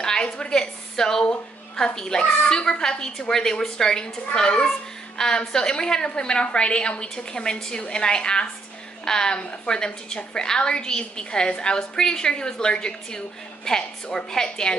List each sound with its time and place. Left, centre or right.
0.0 s a woman's voice: centre